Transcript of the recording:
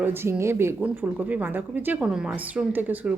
ঝিঙে, বেগুন, ফুলকপি, বাঁধাকপি, যে কোনো মাশরুম থেকে শুরু।